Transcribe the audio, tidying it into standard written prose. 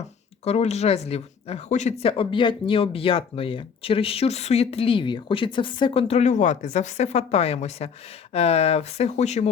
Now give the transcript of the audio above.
Король жезлів. Хочеться объять необъятное, чересчур суетливі, хочеться все контролювати, за все хватаємося, все хочемо.